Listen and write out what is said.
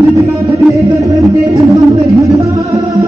खटले कर करते धन्वंतरी भगवान.